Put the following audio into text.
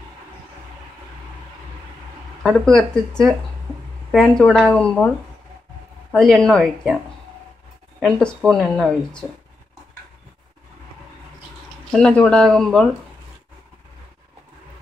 അടുപ്പ് കത്തിച്ച് പാൻ ചൂടാകുമ്പോൾ അതിൽ എണ്ണ ഒഴിക്കാം. 2 സ്പൂൺ എണ്ണ ഒഴിച്ചു. എണ്ണ ചൂടാകുമ്പോൾ